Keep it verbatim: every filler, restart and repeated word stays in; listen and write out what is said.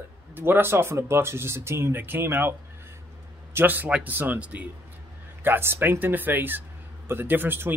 What I saw from the Bucks is just a team that came out just like the Suns did. Got spanked in the face, but the difference between